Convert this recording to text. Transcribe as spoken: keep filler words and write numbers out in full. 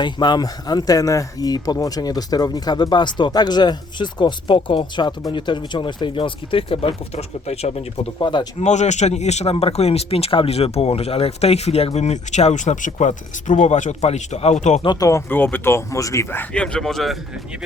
Mam antenę i podłączenie do sterownika Webasto, także wszystko spoko. Trzeba to będzie też wyciągnąć tej wiązki tych kabelków, troszkę tutaj trzeba będzie podokładać. Może jeszcze, jeszcze tam brakuje mi z pięć kabli, żeby połączyć, ale jak w tej chwili jakbym chciał już na przykład spróbować odpalić to auto, no to byłoby to możliwe. Wiem, że może nie.